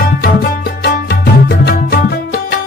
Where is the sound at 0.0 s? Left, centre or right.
Left.